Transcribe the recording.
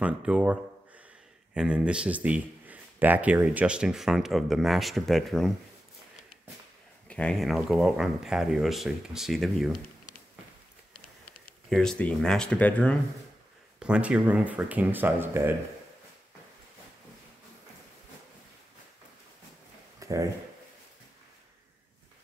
Front door. And then this is the back area just in front of the master bedroom. Okay, and I'll go out on the patio so you can see the view. Here's the master bedroom. Plenty of room for a king-size bed. Okay.